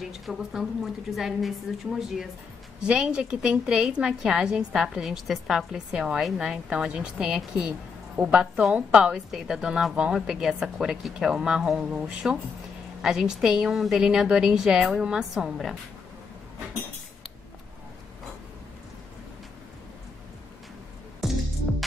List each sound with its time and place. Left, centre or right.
0.0 s a woman's voice: centre
21.2 s music: centre